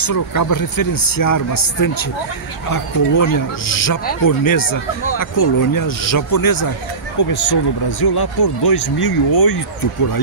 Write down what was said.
Sorocaba referenciar bastante a colônia japonesa. A colônia japonesa começou no Brasil lá por 2008, por aí.